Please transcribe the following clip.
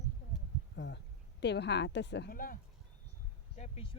हा. ते हा तसं.